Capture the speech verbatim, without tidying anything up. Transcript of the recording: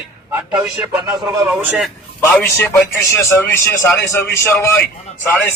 अठ्ठावीसशे पन्नास रुपये भाऊशेठ. बावीसशे, पंचवीसशे, सव्वीसशे, साडे सव्वीसशे रुपये, साडे.